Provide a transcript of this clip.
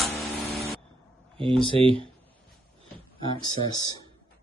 Easy access.